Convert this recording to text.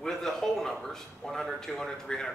With the whole numbers, 100, 200, 300,